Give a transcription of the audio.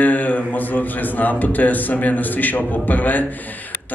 Moc dobře znám, protože jsem je neslyšel poprvé.